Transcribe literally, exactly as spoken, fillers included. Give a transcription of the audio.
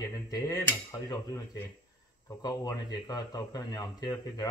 Nên thế mà khởi rồi chứ là chị tàu có uốn này chị có tàu cái nhóm kia cái.